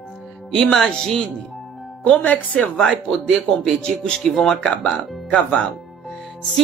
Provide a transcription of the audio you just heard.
Imagine como é que você vai poder competir com os que vão a cavalo. Se